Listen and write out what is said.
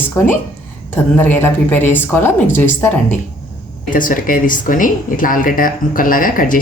చేసుకొని తొందరగా ఎలా ప్రిపేర్ చేసుకోవాలో మీకు చూపిస్తారండి. అయితే సొరకాయ తీసుకొని ఇట్లా ఆలుగడ్డ ముక్కల్లాగా కట్.